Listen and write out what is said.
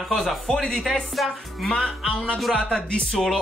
Una cosa fuori di testa, ma ha una durata di solo